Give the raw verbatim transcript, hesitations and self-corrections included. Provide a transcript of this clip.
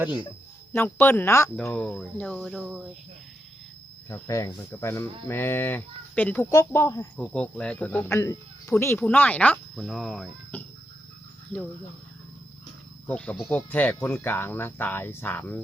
น น้องเปิ้นเนาะ โดย โดยโดย ชาวแป้งเพิ่นก็ไปน้ำแม่ เป็นผู้กกบ่ ผู้กกและ ผู้ ตัวนั้น กกอันผู้นี้ผู้น้อยเนาะ ผู้น้อย โดยโดย กกกับผู้กกแท้คนกลางนะตายสาม